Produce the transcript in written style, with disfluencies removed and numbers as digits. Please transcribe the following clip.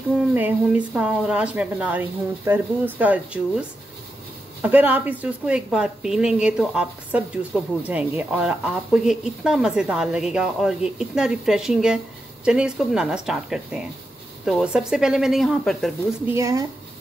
मैं हूं मिसबा और आज मैं बना रही हूं तरबूज का जूस। अगर आप इस जूस को एक बार पी लेंगे तो आप सब जूस को भूल जाएंगे और आपको ये इतना मज़ेदार लगेगा और ये इतना रिफ़्रेशिंग है। चलिए इसको बनाना स्टार्ट करते हैं। तो सबसे पहले मैंने यहाँ पर तरबूज लिया है।